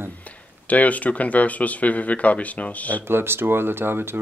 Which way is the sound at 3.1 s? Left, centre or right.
Right.